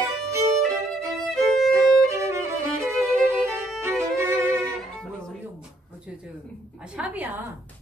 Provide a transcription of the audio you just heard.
뭐야, 어디가 뭐야? 아, 샵이야.